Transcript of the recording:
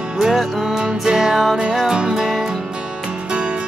Written down in me.